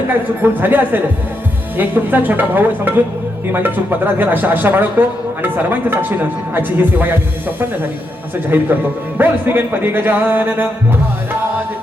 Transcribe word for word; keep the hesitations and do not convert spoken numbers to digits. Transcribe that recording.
काय चूक भूल झाली असेल, एक तुमचा छोटा भाऊ आहे समजून ही माझी चूक पदरात घ्याल अशा आशा बाळगतो आणि सर्वांच्या साक्षीनं आजची ही सेवा या ठिकाणी संपन्न झाली असं जाहीर करतो. बोल श्री गणपती गजानन. महाराज.